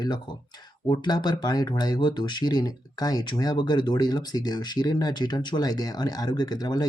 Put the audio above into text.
લખો. ઓટલા પર પાણી ઢોળાયું હતું. શિરીન કાંઈ જોયા વગર દોડી લપસી ગયો. શિરીનના જીટણ છોલાઈ ગયા અને આરોગ્ય કેન્દ્રમાં લઈ.